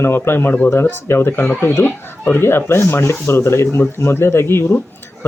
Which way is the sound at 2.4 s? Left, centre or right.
Left.